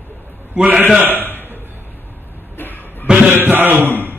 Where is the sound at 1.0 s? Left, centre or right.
Right.